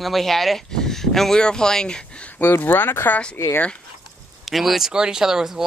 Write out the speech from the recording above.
And we had it, and we were playing, we would run across the air, and we would squirt each other with